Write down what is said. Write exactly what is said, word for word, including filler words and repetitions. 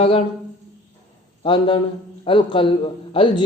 ഭാഗമാണ്. അതെന്താണ്? അൽ ഖൽ അൽ.